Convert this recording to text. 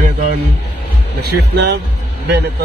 Benetton, The Shift Lab, Benetton.